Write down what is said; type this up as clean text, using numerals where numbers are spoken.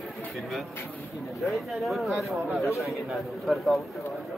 فیلمه.